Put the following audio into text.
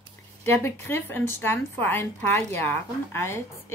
Der Begriff entstand vor ein paar Jahren, als